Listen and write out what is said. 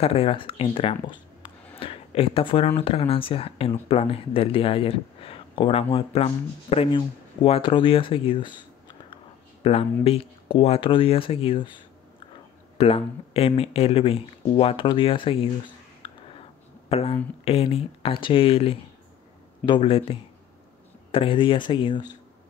Carreras entre ambos. Estas fueron nuestras ganancias en los planes del día de ayer. Cobramos el plan Premium 4 días seguidos, plan B 4 días seguidos, plan MLB 4 días seguidos, plan NHL doblete 3 días seguidos.